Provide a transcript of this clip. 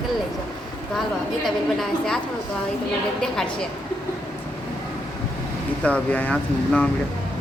કરી લેજો. તો હાલો, ગીતાબેન બનાવે છે આથણું, તો એ તમને દેખાડશે. ગીતા ભાભી અહીંયા હાથનું બનાવવા મળ્યા.